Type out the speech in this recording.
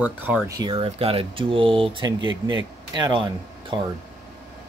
Card here. I've got a dual 10 gig NIC add-on card.